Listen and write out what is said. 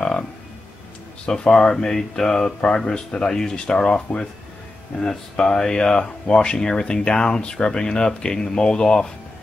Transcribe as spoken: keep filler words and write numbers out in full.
Um, so far I've made uh, progress that I usually start off with, and that's by uh, washing everything down, scrubbing it up, getting the mold off.